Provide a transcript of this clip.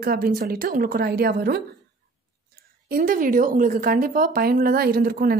அப்படின்னு சொல்லிட்டு உங்களுக்கு ஒரு ஐடியா வரும். இந்த வீடியோ உங்களுக்கு கண்டிப்பாக பயனுள்ளதாக இருந்திருக்கும்னு.